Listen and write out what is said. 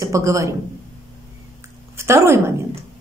Поговорим. Второй момент.